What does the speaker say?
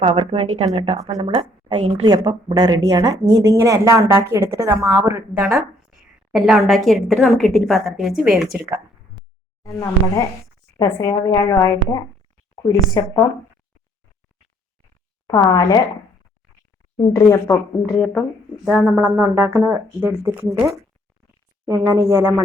അപ്പോൾ അവർക്ക് വേണ്ടിയിട്ടാണ് കേട്ടോ. അപ്പം നമ്മൾ ഇൻട്രിയപ്പം ഇവിടെ റെഡിയാണ്. ഇനി ഇതിങ്ങനെ എല്ലാം ഉണ്ടാക്കി എടുത്തിട്ട് മാവ് ഇതാണ് എല്ലാം ഉണ്ടാക്കി എടുത്തിട്ട് നമുക്ക് ഇഡ്ഡലി പാത്രത്തിൽ വെച്ച് വേവിച്ചെടുക്കാം. നമ്മുടെ പെസഹ വ്യാഴമായിട്ട് കുരിശപ്പം, പാല്, ഇൻട്രിയപ്പം ഇതാ നമ്മളന്ന് ഉണ്ടാക്കുന്ന ഇതെടുത്തിട്ടുണ്ട്. എങ്ങനെ ഇല.